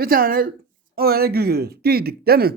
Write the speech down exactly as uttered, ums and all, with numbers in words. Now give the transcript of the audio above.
Bir tane oraya giriyoruz. Girdik, değil mi?